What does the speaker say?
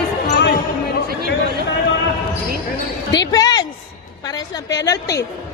Defense! Pares lang penalty.